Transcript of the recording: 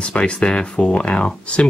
Space there for our SIM.